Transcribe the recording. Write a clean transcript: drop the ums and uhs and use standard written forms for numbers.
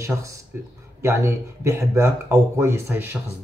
شخص يعني بيحبك أو كويس هاي الشخص.